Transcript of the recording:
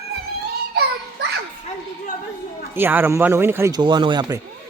એ આ રમવાનો હોય ને, ખાલી જોવાનો હોય આપણે.